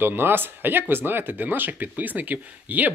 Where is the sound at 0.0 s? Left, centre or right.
Right.